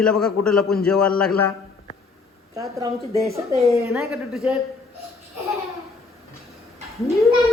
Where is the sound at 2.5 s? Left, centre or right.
Centre.